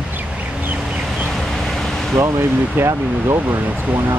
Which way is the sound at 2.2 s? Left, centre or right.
Right.